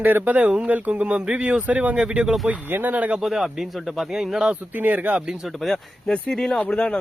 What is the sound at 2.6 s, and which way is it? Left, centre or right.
Speech, right.